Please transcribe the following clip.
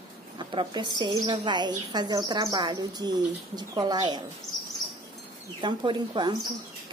A própria seiva vai fazer o trabalho de colar ela. Então, por enquanto,